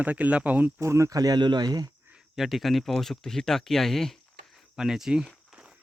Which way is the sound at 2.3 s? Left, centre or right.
Centre.